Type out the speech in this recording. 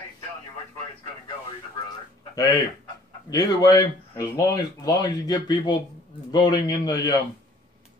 Ain't telling you which way it's going to go either, brother. Hey, either way, as long as you get people voting in the